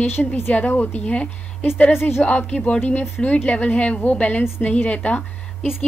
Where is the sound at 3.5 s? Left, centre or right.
Left.